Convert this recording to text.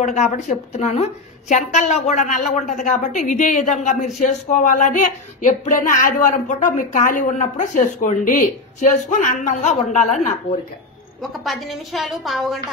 కాబట్టి చెప్తున్నాను. శంకల్లో కూడా నల్లగా ఉంటది కాబట్టి ఇదే విధంగా మీరు చేసుకోవాలని ఎప్పుడైనా ఆదివారం పూట మీకు ఖాళీ ఉన్నప్పుడు చేసుకోండి. చేసుకొని అందంగా ఉండాలని నా కోరిక. ఒక 10 నిమిషాలు పావు గంట.